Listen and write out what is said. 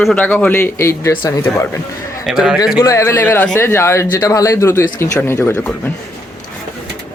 টাকা হলে এই ড্রেসটা নিতে পারবেন। তো এবার আরেকটা design চলে ড্রেসগুলো অ্যাভেলেবেল আছে, যার যেটা ভালো লাগে দ্রুত স্ক্রিনশট নিয়ে যোগাযোগ করবেন।